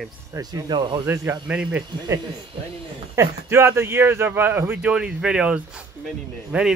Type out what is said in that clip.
As you know, Jose's got many, many names. Many names. Throughout the years of we doing these videos, many names. Many.